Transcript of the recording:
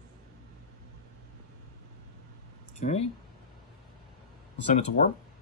Okay. We'll send it to warp.